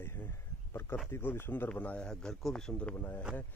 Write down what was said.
प्रकृति को भी सुंदर बनाया है, घर को भी सुंदर बनाया है।